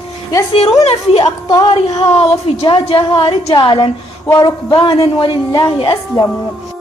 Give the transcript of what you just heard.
يسيرون في أقطارها وفجاجها رجالا وركبانا ولله أسلموا.